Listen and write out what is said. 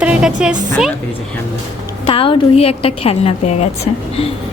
ডাক্তারের কাছে এসেছে, তাও রুহি একটা খেলনা পেয়ে গেছে।